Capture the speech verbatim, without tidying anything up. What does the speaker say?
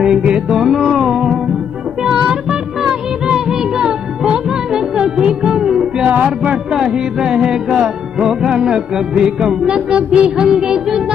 दोनों। प्यार बढ़ता ही रहेगा, होगा न कभी कम। प्यार बढ़ता ही रहेगा, होगा न कभी कम। न कभी होंगे जुदा।